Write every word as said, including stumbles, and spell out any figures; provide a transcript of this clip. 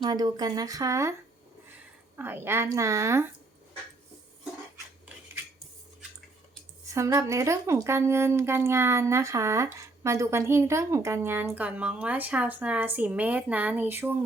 มาดูกันนะคะ ขออนุญาตนะ สำหรับในเรื่องของการเงินการงานนะคะ มาดูกันที่เรื่องของการงานก่อนมองว่าชาวราศีเมษนะในช่วง